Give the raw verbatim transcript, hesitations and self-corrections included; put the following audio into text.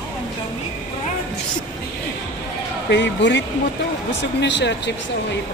Ang lamig, Franz. Favorite mo to. Busog na siya. Chips Ahoy.